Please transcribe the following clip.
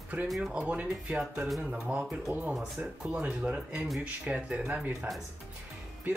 Premium abonelik fiyatlarının da makul olmaması kullanıcıların en büyük şikayetlerinden bir tanesi. Bir